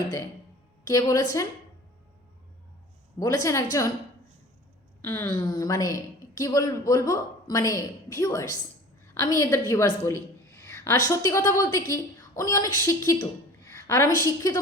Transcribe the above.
বাড়িতে। কে বলেছেন? বলেছেন একজন মানে কি বলবো, মানে ভিউয়ার্স, আমি এদের ভিউয়ার্স বলি। আর সত্যি কথা বলতে কি, উনি অনেক শিক্ষিত, আর আমি শিক্ষিত।